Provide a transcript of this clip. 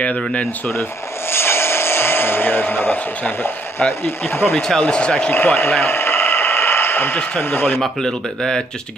And then sort of, there we go, there's another sort of sound. But you can probably tell this is actually quite loud. I'm just turning the volume up a little bit there just to